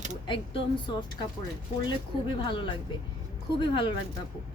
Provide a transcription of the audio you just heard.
একদম সফট কাপড়ের, পরলে খুবই ভালো লাগবে, খুবই ভালো লাগবে আপু।